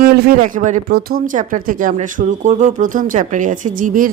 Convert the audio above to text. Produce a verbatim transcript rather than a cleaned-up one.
টুয়েলভের একেবারে প্রথম চ্যাপ্টার থেকে আমরা শুরু করব। প্রথম চ্যাপ্টারে আছে জীবের।